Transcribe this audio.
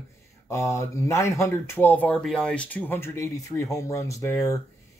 912 RBIs, 283 home runs there.